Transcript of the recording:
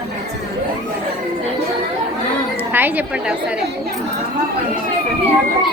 Hi చెప్పండి ఒకసారి.